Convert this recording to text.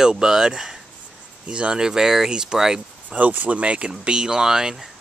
Go, bud. He's under there. He's probably hopefully making a beeline.